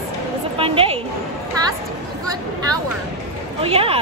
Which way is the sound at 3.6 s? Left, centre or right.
Centre.